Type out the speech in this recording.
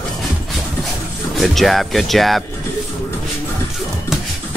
Good job, good job.